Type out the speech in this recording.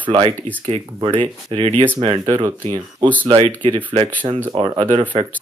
Light इसके एक बड़े रेडियस में एंटर होती हैं, उस लाइट के रिफ्लेक्शंस और अदर इफेक्ट्स।